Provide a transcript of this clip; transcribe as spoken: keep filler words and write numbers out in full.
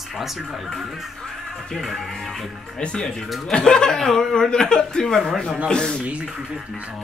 Sponsored by Adidas? I feel like Like I see Adidas. We're, we're not too bad we're not. We're not wearing the Yeezy three fifties.